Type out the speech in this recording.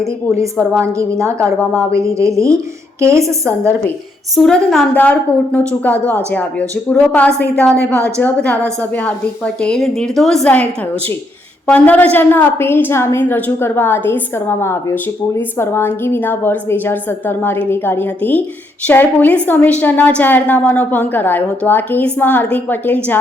Police પરવાનગી વિના કાઢવામાં આવેલી રેલી કેસ સંદર્ભે સુરત નામદાર કોર્ટનો ચુકાદો આજે આવ્યો છે. પૂર્વ પાસ નેતા અને ભાજપ ધારાસભ્ય હાર્દિક પટેલ નિર્દોષ જાહેર થયો છે. 15,000ના અપીલ જામીન રજૂ કરવા આદેશ કરવામાં આવ્યો છે. પોલીસ પરવાનગી વિના વર્ષ 2017માં રેલી કાઢી હતી. શહેર પોલીસ કમિશનરના જાહેરનામાનો ભંગ કરાયો હતો. આ કેસમાં હાર્દિક પટેલ.